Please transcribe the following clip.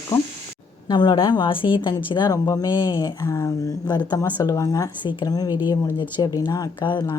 நம்மளோட வாசி தங்கச்சி தான் ரொம்பவுமே வருத்தமாக சொல்லுவாங்க, சீக்கிரமே வீடியோ முடிஞ்சிருச்சு அப்படின்னா அக்கா.